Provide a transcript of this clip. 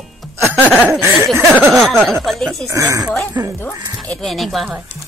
Folding system হয় এইটো এনেকুৱা হয়।